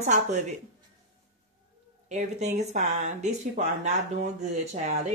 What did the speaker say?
Top of it. Everything is fine. These people are not doing good, child. They